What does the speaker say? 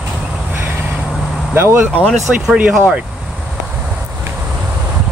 That was honestly pretty hard.